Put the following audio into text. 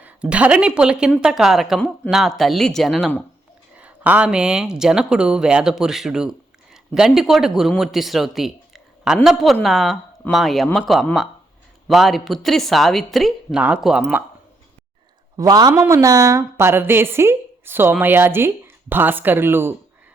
ధరణి పులకింత కారకము నా తల్లి జననము. ఆమె జనకుడు వేదపురుషుడు, గండికోట గురుమూర్తి శ్రౌతి. అన్నపూర్ణ మా యమ్మకు అమ్మ, వారి పుత్రి సావిత్రి నాకు అమ్మ. వామమున పరదేశి సోమయాజి భాస్కరులు.